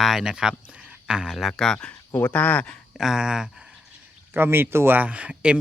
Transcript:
นะครับ แล้วก็คูโบต้า ก็มีตัว